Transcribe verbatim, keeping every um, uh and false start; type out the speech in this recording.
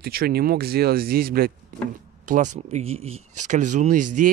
Ты что, не мог сделать здесь, блядь, пласт... скользуны здесь?